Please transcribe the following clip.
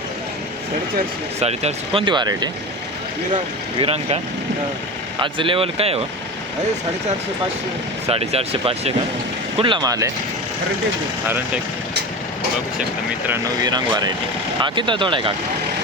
450. 450. कोणती व्हरायटी? विरांग का? आज लेवल काय हो? आहे 450, 500. 450, 500 का? कुठला माल आहे? हरणटेक. बघू शकता मित्रांनो, विरांग व्हरायटी. हा किती तोडा आहे काका?